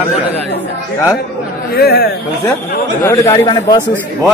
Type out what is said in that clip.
Road गाड़ी माने बस।